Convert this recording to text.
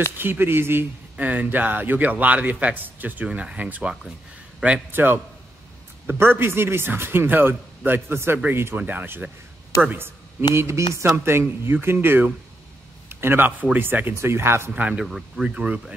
Just keep it easy, and you'll get a lot of the effects just doing that hang squat clean, right? So the burpees need to be something though, like let's break each one down, I should say. Burpees need to be something you can do in about 40 seconds so you have some time to regroup.